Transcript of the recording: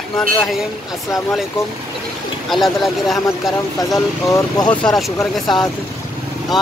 रहीम, अस्सलाम वालेकुम। अल्लाह ताला की रहमत, करम, फ़ज़ल और बहुत सारा शुक्र के साथ।